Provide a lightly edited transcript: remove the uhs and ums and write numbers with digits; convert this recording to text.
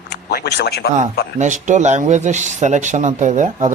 Language selection button. Button. Next language selection ಅಂತ ಇದೆ. ಅದ್ರ.